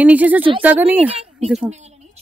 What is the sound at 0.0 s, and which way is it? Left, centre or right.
Speech, centre.